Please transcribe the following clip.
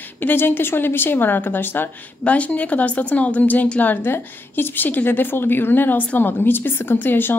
Bir de Cenk'te şöyle bir şey var arkadaşlar. Ben şimdiye kadar satın aldığım Cenk'lerde hiçbir şekilde defolu bir ürüne rastlamadım. Hiçbir sıkıntı yaşanmadı.